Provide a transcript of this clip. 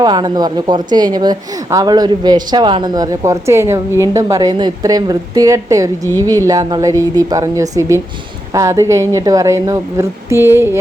ആണെന്ന് പറഞ്ഞു. കുറച്ച് കഴിഞ്ഞപ്പോൾ അവളൊരു വിഷമാണെന്ന് പറഞ്ഞു. കുറച്ച് കഴിഞ്ഞപ്പോൾ വീണ്ടും പറയുന്നു ഇത്രയും വൃത്തികെട്ട ഒരു ജീവിയില്ല എന്നുള്ള രീതി പറഞ്ഞു സിബിൻ. അത് കഴിഞ്ഞിട്ട് പറയുന്നു വൃത്തിയെ.